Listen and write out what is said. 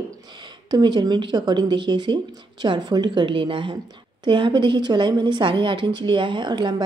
तो मेजरमेंट के अकॉर्डिंग देखिए इसे 4 फोल्ड कर लेना है। तो यहाँ पे देखिए चौड़ाई मैंने 8.5 इंच लिया है और लंबाई।